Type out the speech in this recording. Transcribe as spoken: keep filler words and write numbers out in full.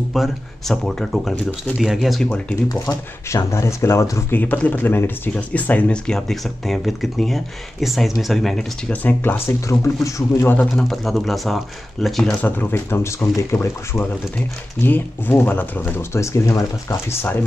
Super supporter token भी दोस्तों दिया गया। इसकी क्वालिटी भी बहुत शानदार है। इसके अलावा ध्रुव के ये पतले पतले मैग्नेट स्टिकर्स इस साइज़ में इसकी आप देख सकते हैं विड्थ कितनी है, इस साइज़ में सभी मैग्नेट स्टिकर्स हैं। क्लासिक ध्रुव बिल्कुल शुरू में जो आता था ना, पतला दुबला सा लचीला सा ध्रुव एकदम, जिसको हम देख के बड़े खुश हुआ करते थे, ये वो वाला ध्रुव है दोस्तों। इसके भी हमारे पास काफ़ी सारे।